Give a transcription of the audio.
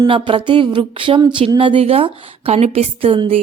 ఉన్న ప్రతి వృక్షం చిన్నదిగా కనిపిస్తుంది.